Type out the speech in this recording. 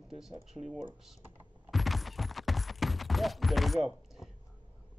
This actually works. Yeah, there you go.